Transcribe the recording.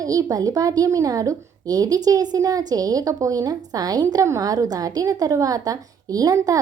ఈ బలిపాడ్యమి నాడు ఏది చేసినా చేయకపోయినా సాయంత్రం 6 దాటిన తరువాత ఇల్లంతా.